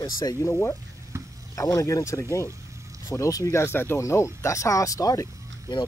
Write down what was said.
And say, you know what? I want to get into the game. For those of you guys that don't know, that's how I started.